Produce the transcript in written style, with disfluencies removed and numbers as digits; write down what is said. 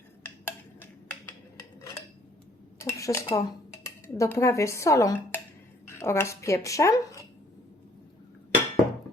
To wszystko doprawię solą oraz pieprzem.